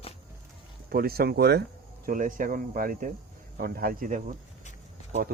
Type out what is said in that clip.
পরিশ্রম করে চলে এসেছি এখন বাড়িতে। এখন ঢালছি, দেখুন কত।